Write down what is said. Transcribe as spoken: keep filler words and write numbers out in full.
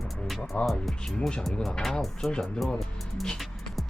아닌가? 아, 이게 긴 못이 아니구나. 아, 어쩐지 안 들어가다.